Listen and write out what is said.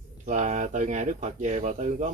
Là từ ngày Đức Phật về bà Tư có.